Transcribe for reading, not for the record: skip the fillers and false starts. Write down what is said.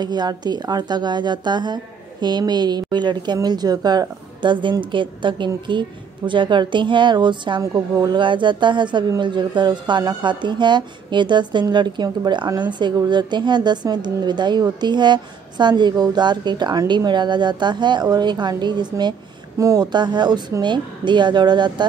की आरती आरता गाया जाता है। हे मेरी लड़कियां मिलजुल कर 10 दिन के तक इनकी पूजा करती हैं। रोज़ शाम को भोग लगाया जाता है। सभी मिलजुल कर उस खाना खाती हैं। ये 10 दिन लड़कियों के बड़े आनंद से गुजरते हैं। 10वें दिन विदाई होती है। सांझे को उतार के एक हांडी में डाला जाता है और एक हांडी जिसमें मुंह होता है उसमें दिया जोड़ा जाता है।